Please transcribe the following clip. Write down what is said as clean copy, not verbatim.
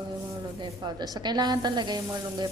Yung malunggay powder. So, kailangan talaga yung malunggay.